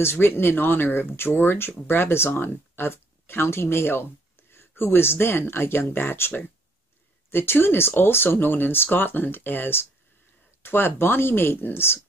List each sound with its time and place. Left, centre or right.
0.0 s speech: left